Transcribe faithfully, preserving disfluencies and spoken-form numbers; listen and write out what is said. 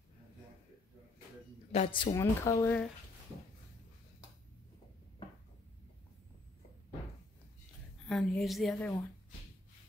That's one color. And here's the other one.